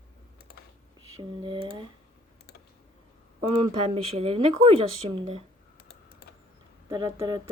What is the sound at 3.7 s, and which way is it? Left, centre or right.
Speech, right.